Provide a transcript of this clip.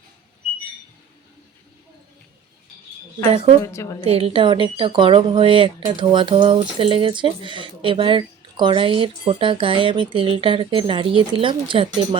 দেখো, তেলটা অনেকটা গরম হয়ে একটা ধোয়া ধোয়া উঠতে লেগেছে। এবার কড়াইয়ের গোটা গায়ে আমি তেলটাকে নাড়িয়ে দিলাম যাতে।